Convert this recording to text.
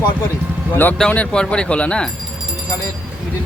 পরপরই। লকডাউনের পরপরই খোলা না? 20 সালের মিডিল।